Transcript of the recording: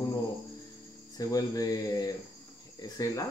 Uno se vuelve celado.